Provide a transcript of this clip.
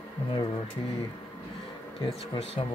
Whenever he gets with somebody.